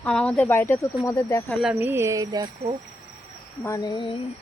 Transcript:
আর আমাদের বাড়িটা তো তোমাদের দেখালামই, এই দেখো মানে।